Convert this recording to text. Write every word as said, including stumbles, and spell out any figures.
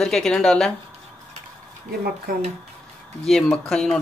क्या कितना डालना है? ये मक्खन है। ये मक्खन इन्होंने।